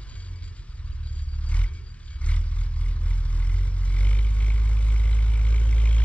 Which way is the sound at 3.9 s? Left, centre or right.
Left.